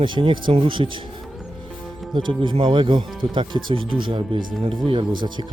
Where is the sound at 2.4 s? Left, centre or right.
Right.